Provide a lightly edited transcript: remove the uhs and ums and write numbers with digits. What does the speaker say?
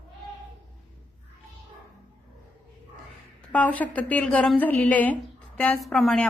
पाहू शकता तेल गरम झालेलं आहे. त्याचप्रमाणे.